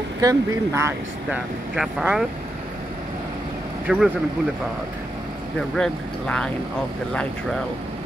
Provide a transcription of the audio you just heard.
Can be nice than Jaffa, Jerusalem Boulevard, the red line of the light rail.